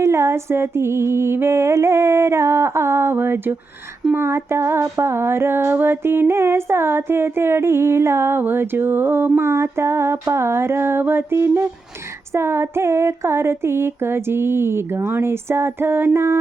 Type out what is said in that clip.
કૈલાસથી વેલેરા આવજો. માતા પાર્વતીને સાથે તેડી લાવજો. માતા પાર્વતીને સાથે કાર્તિકજી ગણેશ સાથના.